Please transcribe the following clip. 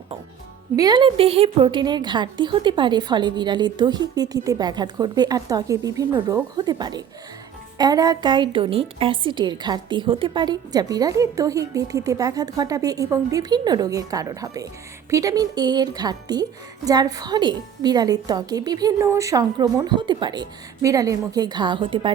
বিড়ালের দেহে প্রোটিনের ঘাটতি হতে পারে, ফলে বিড়ালের দৈহিক বৃদ্ধিতে ব্যাঘাত ঘটবে আর ত্বকে বিভিন্ন রোগ হতে পারে। অ্যারাকাইডোনিক অ্যাসিডের ঘাটতি হতে পারে, যা বিড়ালের দৈহিক বৃদ্ধিতে ব্যাঘাত ঘটাবে এবং বিভিন্ন রোগের কারণ হবে। ভিটামিন এ এর ঘাটতি, যার ফলে বিড়ালের ত্বকে বিভিন্ন সংক্রমণ হতে পারে, বিড়ালের মুখে ঘা হতে পারে।